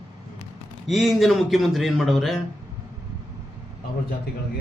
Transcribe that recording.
ಈ ಹಿಂದಿನ ಮುಖ್ಯಮಂತ್ರಿ ಏನು ಮಾಡವ್ರೆ? ಅವ್ರ ಜಾತಿಗಳಿಗೆ.